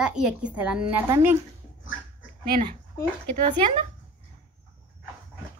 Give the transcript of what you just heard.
Y aquí está la nena también. Nena, ¿qué estás haciendo?